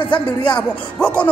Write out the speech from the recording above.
Mbilu yavho vho kona.